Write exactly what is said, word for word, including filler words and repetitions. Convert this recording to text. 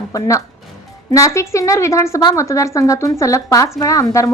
संपन्न. नाशिक सिन्नर विधानसभा मतदारसंघातून सलग पाच वेळा आमदार.